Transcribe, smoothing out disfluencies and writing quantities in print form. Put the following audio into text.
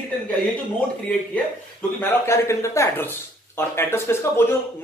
return किया, ये जो नोड क्रिएट किया, क्योंकि मैलॉक क्या रिटर्न करता है, एड्रेस, और एड्रेस किसका, वो जो